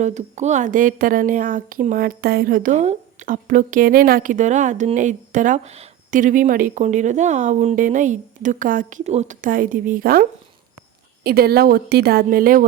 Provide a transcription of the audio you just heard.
ಇರೋದಕ್ಕೂ ಅದೇ ಥರನೇ ಹಾಕಿ ಮಾಡ್ತಾ ಇರೋದು. ಹಪ್ಳಕ್ಕೆ ಏನೇನು ಹಾಕಿದಾರೋ ಅದನ್ನೇ ಈ ಥರ ತಿರುವಿ ಮಡಿಕೊಂಡಿರೋದು. ಆ ಉಂಡೆನ ಇದಕ್ಕೆ ಹಾಕಿ ಒತ್ತುತ್ತಾ ಇದ್ದೀವಿ ಈಗ. ಇದೆಲ್ಲ ಒತ್ತಿದಾದಮೇಲೆ.